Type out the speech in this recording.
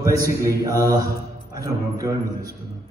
Basically, I don't know where I'm going with this, but.